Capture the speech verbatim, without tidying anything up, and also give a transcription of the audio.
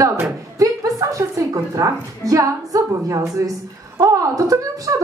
Добре, підписавши цей контракт, я зобов'язуюсь. О, то тобі взагалі.